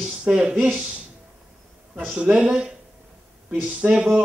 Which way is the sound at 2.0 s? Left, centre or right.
Right.